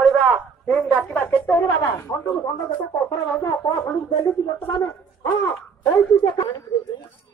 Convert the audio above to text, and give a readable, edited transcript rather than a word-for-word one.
Team ଡାକିବା କେତେ ରେ ବାବା, ଷଣ୍ଢକୁ ଷଣ୍ଢ ଦେଖ, କସର ଭାଉଜ କଳା ଷଣ୍ଢକୁ ଚାଲିଛି ବର୍ତ୍ତମାନ। ହଁ, ହେଇଛି ଦେଖ।